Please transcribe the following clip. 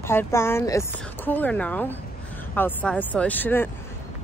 Headband. It's cooler now outside, so it shouldn't.